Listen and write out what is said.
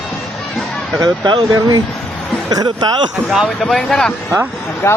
Nakadot tao, Bernie. Nakadot tao. Nagawid na ba yun, sir, ah? Ha? Nagawid.